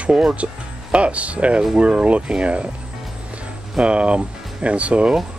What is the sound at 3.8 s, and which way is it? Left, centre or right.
Speech, right.